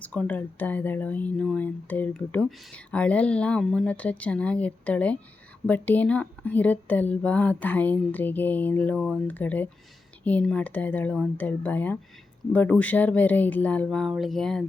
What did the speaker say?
ಅಳ್ತಾ ಇದ್ದಾಳೋ ಏನೋ ಅಂತ ಹೇಳ್ಬಿಟ್ಟು. ಅಳಲ್ಲ, ಅಮ್ಮನ ಹತ್ರ ಚೆನ್ನಾಗಿರ್ತಾಳೆ. ಬಟ್ ಏನೋ ಇರುತ್ತಲ್ವಾ ತಾಯಂದ್ರಿಗೆ, ಎಲ್ಲೋ ಒಂದು ಕಡೆ ಏನು ಮಾಡ್ತಾ ಇದ್ದಾಳೋ ಅಂತೇಳಿ ಭಯ. ಬಟ್ ಹುಷಾರು ಬೇರೆ ಇಲ್ಲ ಅಲ್ವಾ ಅವಳಿಗೆ.